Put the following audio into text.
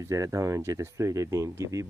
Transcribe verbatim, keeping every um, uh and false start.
Üzere daha önce de söylediğim gibi.